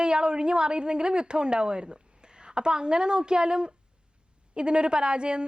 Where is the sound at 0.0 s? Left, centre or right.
Right.